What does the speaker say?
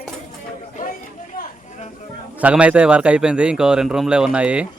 సగం అయితే వర్క్ అయిపోయింది, ఇంకో 2 రూమ్లే ఉన్నాయి.